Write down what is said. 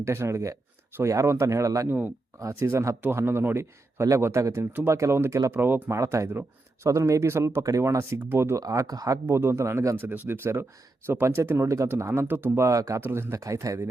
ಕಂಟೆಸ್ಟೆಂಟ್ಗಳಿಗೆ. So ಯಾರು ಅಂತ ಹೇಳಲ್ಲ, ನೀವು ಸೀಸನ್ 10, 11 ನೋಡಿ, ಸೊ ಅಲ್ಲೇ ಗೊತ್ತಾಗುತ್ತೆ ನಿಮ್ಗೆ. ತುಂಬ ಕೆಲವೊಂದಕ್ಕೆಲ್ಲ ಪ್ರವೋಕ್ ಮಾಡ್ತಾಯಿದ್ರು. ಸೊ ಅದನ್ನು ಮೇ ಬಿ ಸ್ವಲ್ಪ ಕಡಿವಾಣ ಸಿಗ್ಬೋದು, ಹಾಕ್ಬೋದು ಅಂತ ನನಗನ್ಸುತ್ತೆ ಸುದೀಪ್ ಸರ್. ಸೊ ಪಂಚಾಯತಿ ನೋಡ್ಲಿಕ್ಕಂತೂ ನಾನಂತೂ ತುಂಬ ಕಾತುರದಿಂದ ಕಾಯ್ತಾ ಇದ್ದೀನಿ.